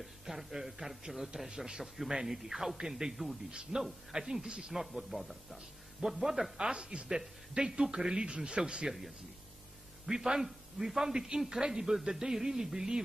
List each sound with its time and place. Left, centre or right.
0.0 s a man's voice: centre
4.7 s speech: centre
6.0 s a man's voice: centre
10.0 s a man's voice: centre